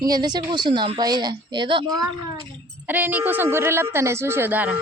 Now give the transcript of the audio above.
ఇంకెంతసేపు కూర్చుందాం పై ఏదో. అరే నీకోసం గొర్రెలు వస్తానే చూసేదారా.